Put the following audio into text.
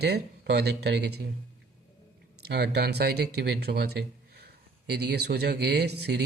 টয়লেটটা রেখেছি। আর ডান সাইডে একটি বেডরুম আছে। এদিকে সোজা গিয়ে সিঁড়ি।